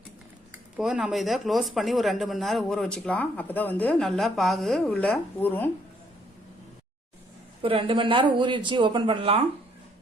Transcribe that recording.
இப்போது நம்ம இதை க்ளோஸ் பண்ணி ஒரு 2 மணி நேரம் ஊற வச்சுக்கலாம். அப்போ தான் வந்து நல்லா பாகு உள்ள ஊறும். இப்போ 2 மணி நேரம் ஊறிடுச்சு, ஓப்பன் பண்ணலாம்.